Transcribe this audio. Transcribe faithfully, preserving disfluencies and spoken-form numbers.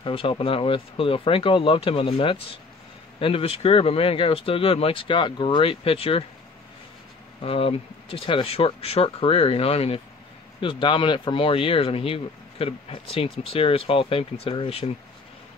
I was helping out with. Julio Franco, loved him on the Mets. End of his career, but man, the guy was still good. Mike Scott, great pitcher. Um, just had a short, short career, you know. I mean, if he was dominant for more years, I mean, he could have seen some serious Hall of Fame consideration.